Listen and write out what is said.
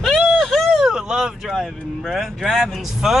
Woohoo! I love driving, bruh. Driving's fun.